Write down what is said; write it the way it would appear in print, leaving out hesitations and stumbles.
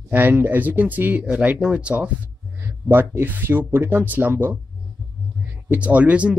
And as you can see, right now it's off, but if you put it on slumber, it's always in